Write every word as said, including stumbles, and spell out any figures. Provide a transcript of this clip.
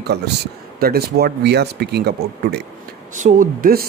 Colors. That is what we are speaking about today. So this